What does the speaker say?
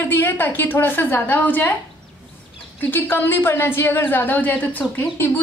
दी है ताकि थोड़ा सा ज़्यादा हो जाए, क्योंकि कम नहीं पड़ना चाहिए, अगर ज़्यादा हो जाए तो it's okay. नींबू।